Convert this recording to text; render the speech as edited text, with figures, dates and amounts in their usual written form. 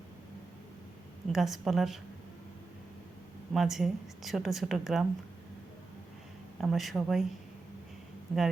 গাছপালার মাঝে ছোট ছোট গ্রাম। আমরা সবাই গাড়ি।